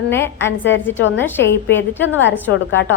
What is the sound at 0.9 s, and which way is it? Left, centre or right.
Speech, left.